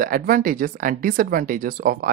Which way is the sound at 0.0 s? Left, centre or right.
Right.